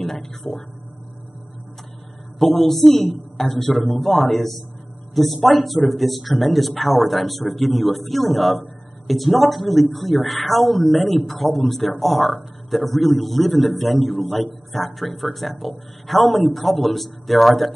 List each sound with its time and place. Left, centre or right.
0.0 s speech: centre
2.3 s a man's voice: centre